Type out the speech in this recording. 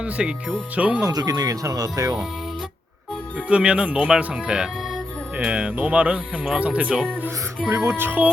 현색 EQ, 저음 강조 기능이 괜찮은 것 같아요. 끄면은 normal 상태. 예, normal은 평범한 상태죠. 그리고